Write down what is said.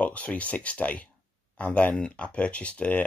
360, and then I purchased a